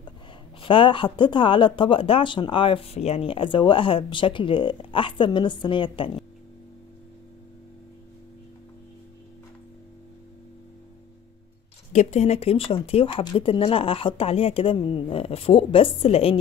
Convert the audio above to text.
فحطيتها على الطبق ده عشان اعرف يعني ازوقها بشكل أحسن من الصينية التانية. جبت هنا كريم شانتيه وحبيت ان أنا أحط عليها كده من فوق بس، لأن.